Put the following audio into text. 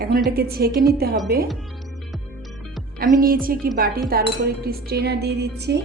এখন এটাকে ছেঁকে নিতে হবে। আমি নিয়েছি একটি বাটি, তার উপর একটি স্ট্রেনার দিয়ে দিচ্ছি।